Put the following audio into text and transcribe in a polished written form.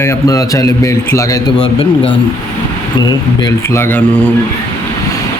আপনারা চাইলে বেল্ট লাগাইতে পারবেন, গান বেল্ট লাগানো।